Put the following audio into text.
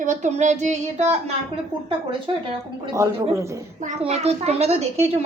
এবার তোমরা যে ইয়েটা নারকেলের পুরটা করেছো এটা এরকম করে অল্প করে দে। তোমরা তো দেখেইছো।